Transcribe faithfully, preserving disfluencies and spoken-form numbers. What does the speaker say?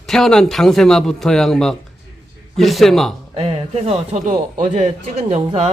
태어난 당세마부터 양 막 일세마. 예, 그래서 저도 어제 찍은 영상.